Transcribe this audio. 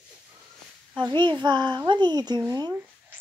Aviva, what are you doing?